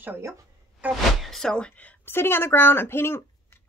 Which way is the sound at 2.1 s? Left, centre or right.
Left.